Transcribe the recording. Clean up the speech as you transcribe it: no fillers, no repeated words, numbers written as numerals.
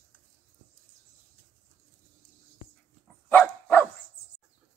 (no speech)